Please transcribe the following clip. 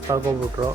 ತಗೊಬಿಟ್ರು.